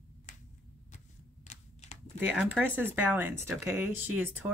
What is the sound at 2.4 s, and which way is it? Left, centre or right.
Speech, centre.